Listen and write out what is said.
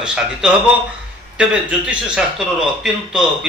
ସାଧିତ ହେବ। ତେବେ ଜ୍ୟୋତିଷ ଶାସ୍ତ୍ରର ଅତ୍ୟନ୍ତ।